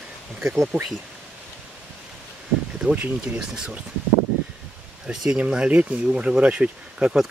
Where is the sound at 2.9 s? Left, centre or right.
Right.